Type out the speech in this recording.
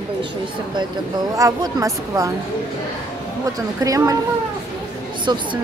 Еще если бы это было. А вот Москва. Вот он, Кремль. Собственно.